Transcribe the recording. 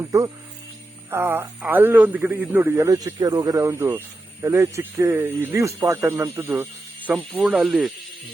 ಉಂಟು. ಅಲ್ಲಿ ಒಂದು ಗಿಡ ಇದು ನೋಡಿ, ಎಲೆ ಚುಕ್ಕೆ ರೋಗದ ಒಂದು ಎಲೆ ಚುಕ್ಕೆ, ಈ ಲೀವ್ ಸ್ಪಾಟ್ ಅನ್ನಂಥದ್ದು ಸಂಪೂರ್ಣ ಅಲ್ಲಿ.